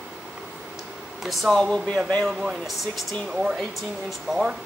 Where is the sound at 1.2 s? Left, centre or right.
Centre.